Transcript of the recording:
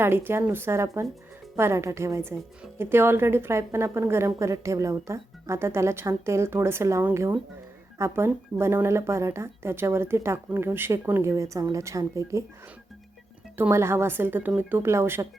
जाडीच्या नुसार आपण पराठा ठेवायचा आहे. इथे already fry pan आपण गरम करत ठेवला होता. आता त्याला छान तेल थोडंसं लावून घेऊन आपण बनवलेला पराठा त्याच्यावरती टाकून घेऊन शेकून घेऊया चांगला छानपैकी. तुम्हाला हवा असेल तर तुम्ही तूप लावू शकता.